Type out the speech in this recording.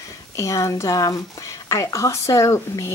And I also made